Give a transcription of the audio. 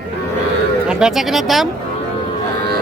আর বেচা কেনার দাম?